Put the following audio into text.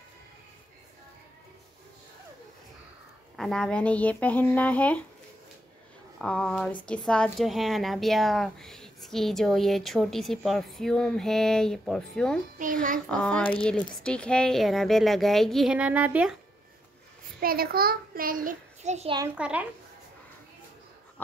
अनाबिया ने ये पहनना है और इसके साथ जो है अनाबिया इसकी जो ये छोटी सी परफ्यूम है, ये परफ्यूम और ये लिपस्टिक है, ये अनाबिया लगाएगी, है ना अनाबिया? इस पे देखो मैं लिपस्टिक शेयर कर रहा हूँ।